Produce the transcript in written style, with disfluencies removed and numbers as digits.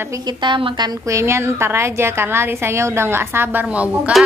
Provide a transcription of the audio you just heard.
Tapi kita makan kuenya ntar aja karena Alisanya udah nggak sabar mau buka.